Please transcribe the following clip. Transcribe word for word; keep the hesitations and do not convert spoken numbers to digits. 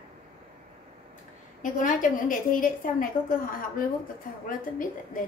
Như cô nói trong những đề thi đấy, sau này có cơ hội học lên quốc tịch, học lên TOPIK đề.